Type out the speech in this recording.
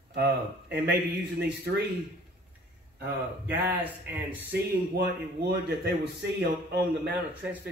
And maybe using these three guys and seeing what it would that they would see on the Mount of Transfiguration.